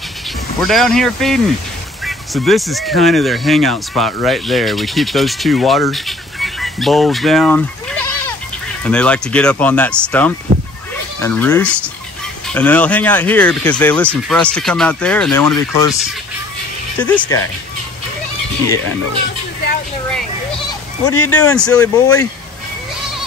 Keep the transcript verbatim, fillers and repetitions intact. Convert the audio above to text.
We're down here feeding. So this is kind of their hangout spot right there. We keep those two water bowls down, and they like to get up on that stump and roost. And they'll hang out here because they listen for us to come out there, and they want to be close to this guy. Yeah, I know. This is out in the rain. What are you doing, silly boy?